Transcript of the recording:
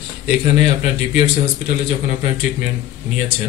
এখানে আপনার ডিপিআরসি হসপিটালে যখন আপনার ট্রিটমেন্ট নিয়েছেন।